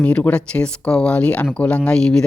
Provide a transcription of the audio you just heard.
మీరు కూడా చేసుకోవాలి అనుకూలంగా ఈ విధంగా.